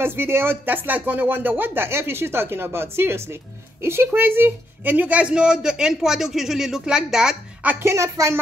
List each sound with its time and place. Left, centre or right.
0.0 s a woman's voice: right; by 7.3 s centre
7.8 s speech: right